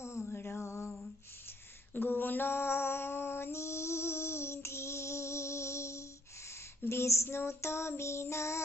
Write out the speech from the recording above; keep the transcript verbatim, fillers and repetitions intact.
গুণনিধি। বিষ্ণুত বিনা।